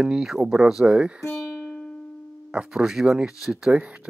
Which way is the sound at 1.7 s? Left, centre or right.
Left.